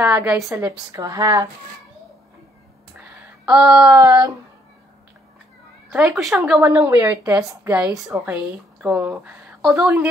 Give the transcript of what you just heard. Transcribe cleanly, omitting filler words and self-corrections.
Guys, sa lips ko, ha? Try ko siyang gawan ng wear test, guys, okay? Kung, although hindi